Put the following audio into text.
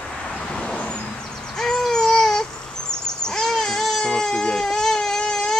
Come up to the gate.